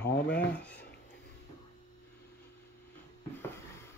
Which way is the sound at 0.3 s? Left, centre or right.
Centre.